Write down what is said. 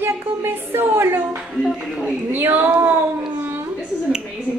Ya come solo. Ñom.